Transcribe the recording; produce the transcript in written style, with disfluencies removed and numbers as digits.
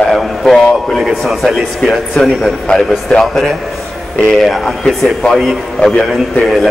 È un po' quelle che sono state le ispirazioni per fare queste opere, e anche se poi ovviamente la